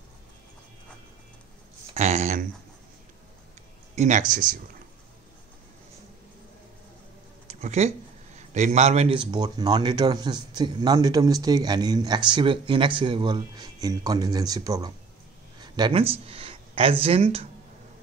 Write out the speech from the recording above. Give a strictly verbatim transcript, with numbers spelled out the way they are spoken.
and inaccessible. Okay, the environment is both non-deterministic, non-deterministic and inaccessible, inaccessible in contingency problem. That means agent.